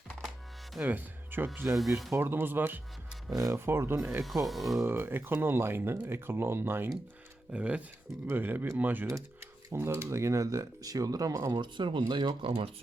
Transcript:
Evet, çok güzel bir Ford'umuz var. Ford'un Econoline'ı, Econoline. Evet, böyle bir majöret. Bunlarda da genelde şey olur ama amortisör bunda yok amortisör.